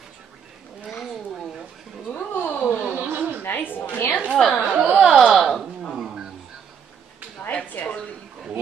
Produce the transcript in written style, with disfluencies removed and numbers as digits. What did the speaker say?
Ooh. Ooh. Nice one. Handsome. Oh, cool. Ooh. I like it. Totally Ethan.